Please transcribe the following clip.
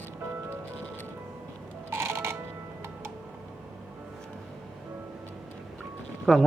ก็